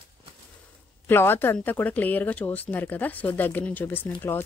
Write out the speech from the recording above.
Cloth అంతా కూడా క్లియర్గా చూస్తున్నారు కదా. సో దగ్గర నుంచి చూపిస్తున్నాను క్లాత్.